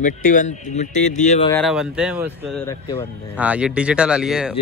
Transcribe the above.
मिट्टी दिए वगैरह बनते हैं, वो उस पर रख के बनते हैं। हाँ, ये डिजिटल वाली है।